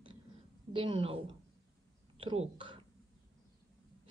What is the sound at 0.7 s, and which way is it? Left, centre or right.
Speech, right.